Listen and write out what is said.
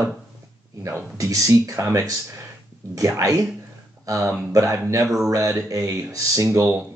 You know, DC Comics guy, but I've never read a single